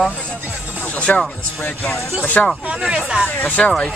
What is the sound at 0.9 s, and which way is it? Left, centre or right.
Music, left.